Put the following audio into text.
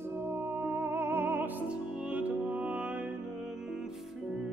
Saß zu deinen Füßen.